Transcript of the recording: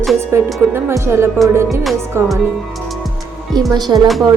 చేసి పెట్టుకున్న మసాలా పౌడర్ని వేసుకోవాలి. ఈ మసాలా పౌడర్.